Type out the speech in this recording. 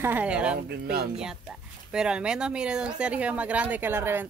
Gran piñata. Pero al menos, mire, don Sergio es más grande que la